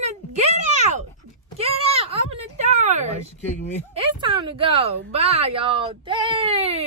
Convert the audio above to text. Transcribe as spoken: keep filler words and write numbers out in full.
Get out! Get out! Open the door. Why she kicking me? It's time to go. Bye, y'all. Dang.